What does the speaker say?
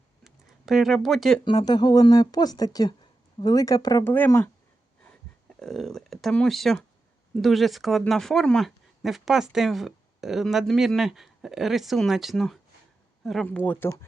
При роботі над оголеною постаттю велика проблема, тому що дуже складна форма, не впасти в надмірну рисуночну роботу.